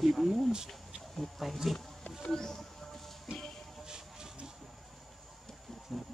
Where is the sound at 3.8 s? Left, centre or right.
Right.